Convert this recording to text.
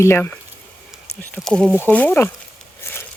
Біля ось такого мухомора.